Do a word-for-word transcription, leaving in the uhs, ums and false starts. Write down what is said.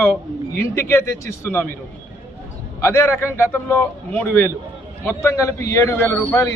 ఇంటికే తెచ్చిస్తున్నాం ఈరోజు. అదే రకం గతంలో మూడు వేలు, మొత్తం కలిపి ఏడు వేల రూపాయలు.